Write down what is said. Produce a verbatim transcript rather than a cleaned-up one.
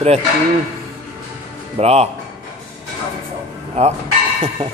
Tretten. Bra. Ja.